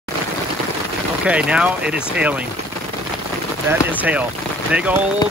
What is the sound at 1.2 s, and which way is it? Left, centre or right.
Speech, centre.